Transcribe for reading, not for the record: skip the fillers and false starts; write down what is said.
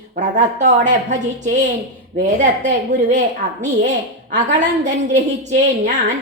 വ്രതത്തോടെ ഭജിച്ചേൻ. വേദത്തെ ഗുരുവെ അഗ്നിയെ അകളങ്കൻ ഗ്രഹിച്ചേൻ ഞാൻ.